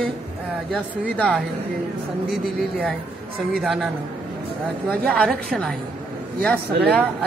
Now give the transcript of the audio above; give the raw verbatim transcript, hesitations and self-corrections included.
ज्या सुविधा आहेत, जे संधी दिलेली आहे संविधानानं किंवा जे आरक्षण आहे, या सगळ्या.